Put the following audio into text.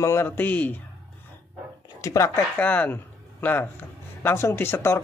Mengerti, dipraktekkan. Nah, langsung disetor.